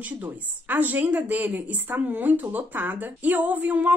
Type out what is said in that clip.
22. A agenda dele está muito lotada e houve um